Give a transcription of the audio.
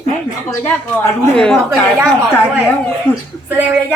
เอากับย่าก่อน รู้ได้ไงว่า เอากับยาย่าก่อนด้วย แสดงว่ายา